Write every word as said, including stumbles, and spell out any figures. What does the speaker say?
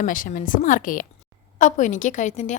Measurements mark ചെയ്യാം. അപ്പോൾ എനിക്ക് കഴുത്തിന്റെ